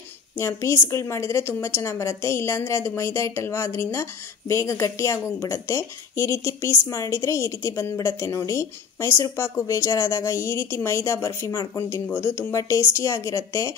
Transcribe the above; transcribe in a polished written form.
ಪೀಸ್ಗಳು ಮಾಡಿದರೆ ತುಂಬ ಚೆನ್ನಾಗಿ ಬರುತ್ತೆ, ಇಲ್ಲಾಂದರೆ ಅದು ಮೈದಾ ಹಿಟ್ಟಲ್ವ, ಅದರಿಂದ ಬೇಗ ಗಟ್ಟಿಯಾಗಿ ಹೋಗ್ಬಿಡುತ್ತೆ. ಈ ರೀತಿ ಪೀಸ್ ಮಾಡಿದರೆ ಈ ರೀತಿ ಬಂದ್ಬಿಡುತ್ತೆ ನೋಡಿ. ಮೈಸೂರು ಪಾಕು ಬೇಜಾರಾದಾಗ ಈ ರೀತಿ ಮೈದಾ ಬರ್ಫಿ ಮಾಡ್ಕೊಂಡು ತಿನ್ಬೋದು, ತುಂಬ ಟೇಸ್ಟಿಯಾಗಿರುತ್ತೆ.